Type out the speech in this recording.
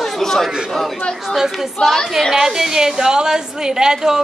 Slušajte, mali. Što ste svake nedelje dolazili redovno.